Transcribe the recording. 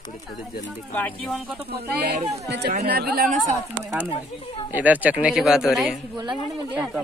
बाकी उनको तो पता है। चखना भी लाना साथ में। इधर चखने की बात हो रही है। बोला था ना मैं।